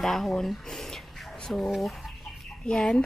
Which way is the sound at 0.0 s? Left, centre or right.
Centre.